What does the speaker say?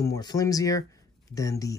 More flimsier than the